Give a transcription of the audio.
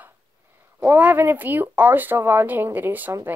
Well, Ivan, if you are still volunteering to do something,